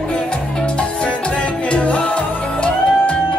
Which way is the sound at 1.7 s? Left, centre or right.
Left.